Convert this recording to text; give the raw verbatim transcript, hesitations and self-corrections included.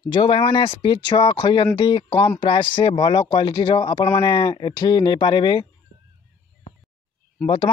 ଯେଉଁ ଭାଇମାନେ ସ୍ପିଚ୍ ଛୁଆ ଖୋଜୁଛନ୍ତି କମ୍ ପ୍ରାଇସ୍ରେ ଭଲ କ୍ୱାଲିଟିର, ଆପଣମାନେ ଏଠି ନେଇପାରିବେ। ବର୍ତ୍ତମାନ।